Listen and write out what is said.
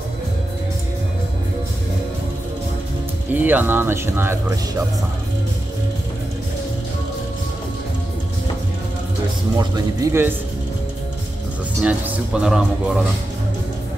И она начинает вращаться. То есть можно, не двигаясь, заснять всю панораму города.